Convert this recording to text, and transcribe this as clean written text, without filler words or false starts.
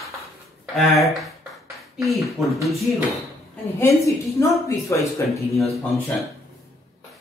At t equal to 0, and hence it is not piecewise continuous function.